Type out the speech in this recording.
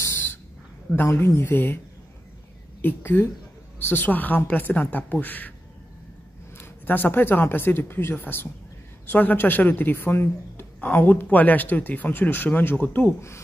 Dans l'univers et que ce soit remplacé dans ta poche. Maintenant, ça peut être remplacé de plusieurs façons. Soit quand tu achètes le téléphone, en route pour aller acheter le téléphone sur le chemin du retour,